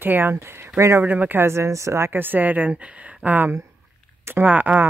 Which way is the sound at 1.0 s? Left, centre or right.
Right.